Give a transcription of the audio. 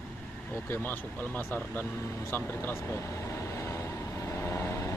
Oke, masuk Almasar dan Sampri Transport.